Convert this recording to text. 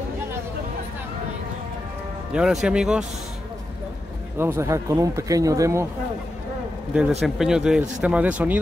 Y ahora sí, amigos, nos vamos a dejar con un pequeño demo del desempeño del sistema de sonido.